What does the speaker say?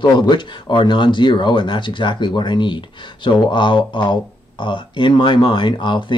All of which are non-zero, and that's exactly what I need. So I'll in my mind, I'll think.